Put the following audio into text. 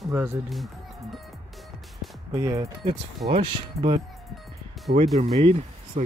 Residue. But yeah, it's flush, but the way they're made, it's like